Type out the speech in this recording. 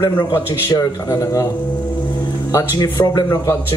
Problem-rangko an·ching share ka·na nanga. An·chingni problem-rangko an·ching